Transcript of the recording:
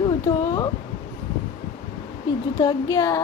उठो, पिज्जू थक गया।